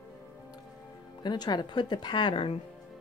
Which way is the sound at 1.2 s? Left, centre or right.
Left.